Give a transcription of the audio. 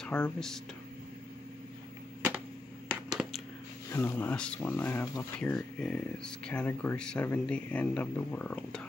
Harvest. And the last one I have up here is Category 70, End of the World.